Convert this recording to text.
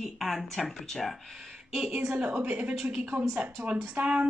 And temperature. It is a little bit of a tricky concept to understand.